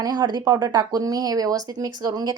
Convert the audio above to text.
आणि हळदी पावडर टाकून मी हे व्यवस्थित मिक्स करून घेतलं.